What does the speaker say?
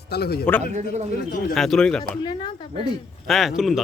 তাহলে হয়ে যাবে। ওটা হ্যাঁ, তুলে নিন তারপর। তুলে নাও তারপরে। হ্যাঁ, তুলুন।